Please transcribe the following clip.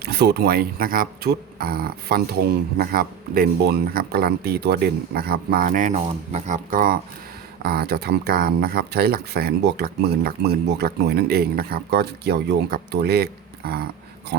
สูตรหวยนะครับ ชุดฟันธงนะครับ เด่นบนนะครับการันตีตัวเด่นนะครับ มาแน่นอนนะครับ ก็ จะทำการนะครับใช้หลักแสนบวกหลักหมื่นหลักหมื่นบวกหลักหน่วยนั่นเองนะครับ ก็จะเกี่ยวโยงกับตัวเลข ของ